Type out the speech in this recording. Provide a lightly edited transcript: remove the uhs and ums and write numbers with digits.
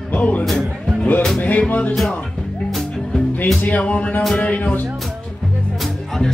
Bowl in there. Well, hey, Mother John. Can you see that woman over there? You know.